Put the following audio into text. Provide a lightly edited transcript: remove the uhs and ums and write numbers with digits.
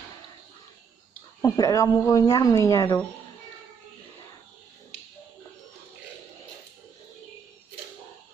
Enggak kamu kunyah mie-nya tuh.